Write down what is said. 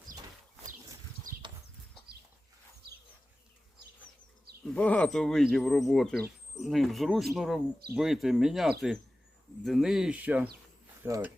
Багато видів роботи ним зручно робити, міняти днища. Так.